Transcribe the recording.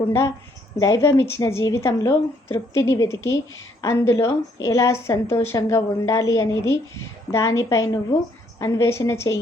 దైవం ఇచ్చిన జీవితంలో తృప్తిని వెతికి అందులో ఎలా సంతోషంగా ఉండాలి అనేది దానిపై నువ్వు అన్వేషణ చెయ్యి.